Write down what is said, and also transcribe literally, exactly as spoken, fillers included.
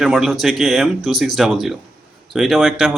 এটার মডেল হচ্ছে K M two six double zero. So এটাও একটা।